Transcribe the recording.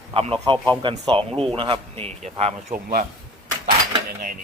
ปั๊มเราเข้าพร้อมกัน 2 ลูกนะครับ นี่เดี๋ยวพามาชมว่า ต่างกันยังไงนี่